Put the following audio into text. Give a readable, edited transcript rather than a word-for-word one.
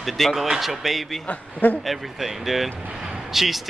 The dingo ate your baby. Everything, dude. She's